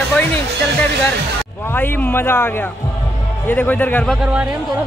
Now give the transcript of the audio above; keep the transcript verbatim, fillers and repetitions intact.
कोई नहीं, चलते अभी घर। भाई मजा आ गया। ये देखो इधर गरबा करवा रहे हैं हम थोड़ा।